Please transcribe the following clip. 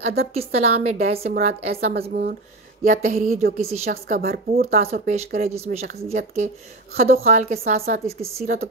अदब की इस्तिलाह में डैश से मुराद ऐसा मज़मून या तहरीर जो किसी शख्स का भरपूर तासुर पेश करे, जिसमें शख्सियत के ख़दो ख़ाल के साथ साथ इसकी सीरत।